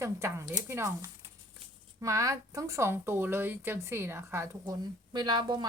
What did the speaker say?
จังๆเด้พี่น้อง มาทั้งสองตัวเลยจังซี่นะคะทุกคน เวลาบ่มา